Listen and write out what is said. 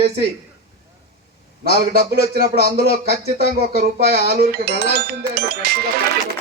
చేసి 4 డబ్బులు వచ్చినప్పుడు అందులో ఖచ్చితంగా 1 రూపాయి ఆలూరుకి వెళ్లాల్సిందే అని గట్టిగా.